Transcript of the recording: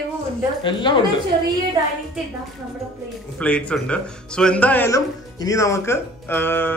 ഉണ്ട്. എല്ലാം ഉണ്ട്. ചെറിയ ഡൈനിങ് ടേബിൾ, നമ്മുടെ പ്ലേറ്റ്സ്. പ്ലേറ്റ്സ് ഉണ്ട്. സോ എന്തായാലും ഇനി നമുക്ക്